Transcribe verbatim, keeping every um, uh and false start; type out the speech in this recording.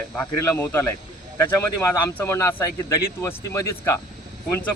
भाकरीला मोहताल आहेत. त्याच्यामध्ये माझं आमचं म्हणणं असं आहे की दलित वस्तीमध्येच का कोणचं?